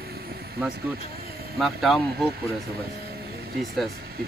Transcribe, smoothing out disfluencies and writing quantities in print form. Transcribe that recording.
Mach's gut. Mach Daumen hoch oder sowas. Dies, das.